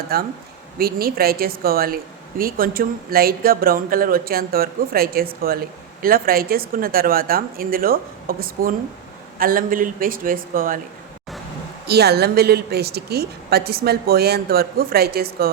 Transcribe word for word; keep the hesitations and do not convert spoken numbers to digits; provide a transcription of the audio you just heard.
వీటిని ఫ్రై చేసుకోవాలి. ఇవి కొంచెం లైట్గా బ్రౌన్ కలర్ వచ్చేంత వరకు ఫ్రై చేసుకోవాలి. ఇలా ఫ్రై చేసుకున్న తర్వాత ఇందులో ఒక స్పూన్ అల్లం వెల్లుల్లి పేస్ట్ వేసుకోవాలి. ఈ అల్లం వెల్లుల్లి పేస్ట్కి పచ్చి స్మెల్ పోయేంత వరకు ఫ్రై చేసుకోవాలి.